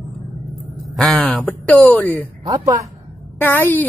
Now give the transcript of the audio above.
Ha, betul. Apa? Tai.